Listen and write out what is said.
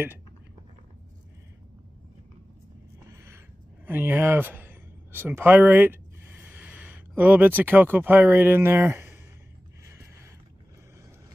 And you have some pyrite, little bits of chalcopyrite in there.